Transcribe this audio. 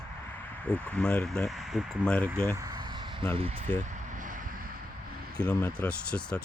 Ukmerge na Litwie. Kilometraż 300.